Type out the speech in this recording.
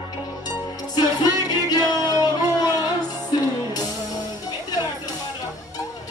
Say freaky girl, I want see.